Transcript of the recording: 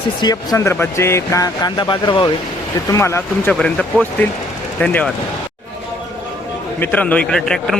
CCF संदर्भात जे कांदा बाजारभाव आहे ते तुम्हाला तुमच्यापर्यंत पोहोचतील. धन्यवाद. मित्रांनो, इकडे ट्रॅक्टर.